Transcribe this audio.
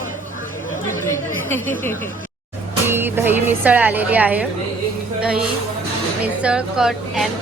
ही दही मिसळ आलेली आहे. दही मिसळ कट अँड.